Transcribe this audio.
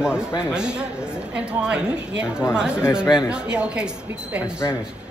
Spanish. Antoine. Yeah. Antoine. Spanish. No, yeah, okay, speak Spanish. Spanish.